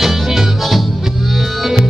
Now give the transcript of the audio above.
(no speech)